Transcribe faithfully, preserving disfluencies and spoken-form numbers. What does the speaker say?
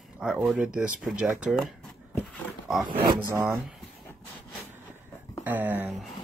I ordered this projector off Amazon, and